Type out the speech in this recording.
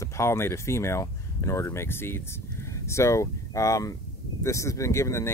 To pollinate a female in order to make seeds. So this has been given the name.